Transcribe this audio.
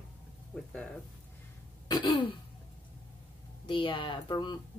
With the